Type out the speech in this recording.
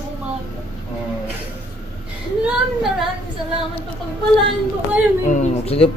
Umaga. Maraming maraming salamat po. Pagpalain po kayo. Sige.